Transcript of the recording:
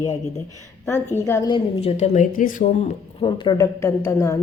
ಆಗಿದೆ. ನಾನು ಈಗಾಗಲೇ ನಿಮ್ಮ ಜೊತೆ ಮೈತ್ರೀಸ್ ಹೋಮ್ ಪ್ರಾಡಕ್ಟ್ ಅಂತ ನಾನು.